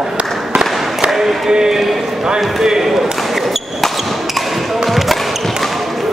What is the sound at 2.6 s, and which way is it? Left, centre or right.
Basketball bounce, centre.